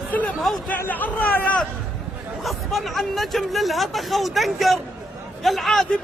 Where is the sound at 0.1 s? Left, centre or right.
Left.